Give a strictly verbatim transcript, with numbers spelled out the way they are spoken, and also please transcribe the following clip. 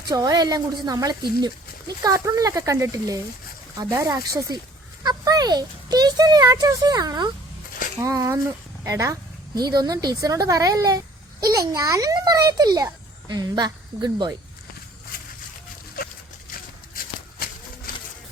ചോരയെല്ലാം കുടിച്ച് നമ്മളെ തിന്നും. നീ കാർട്ടൂണിലൊക്കെ കണ്ടിട്ടില്ലേ? അതാ രാക്ഷസി. അപ്പോഴേ ടീച്ചർ രാക്ഷസിയാണോ? ആ ആന്ന്. എടാ, നീ ഇതൊന്നും ടീച്ചറിനോട് പറയല്ലേ. ഇല്ല, ഞാനൊന്നും പറയത്തില്ല. ഉം, ബാ, ഗുഡ് ബോയ്.